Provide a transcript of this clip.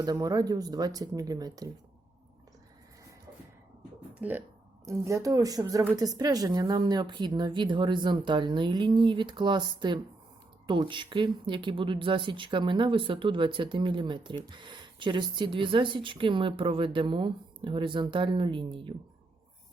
Задамо радіус 20 мм. Для того, щоб зробити спряження, нам необхідно від горизонтальної лінії відкласти точки, які будуть засічками, на висоту 20 мм. Через ці дві засічки ми проведемо горизонтальну лінію.